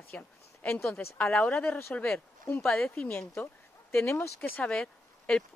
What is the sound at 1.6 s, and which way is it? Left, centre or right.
Speech, left.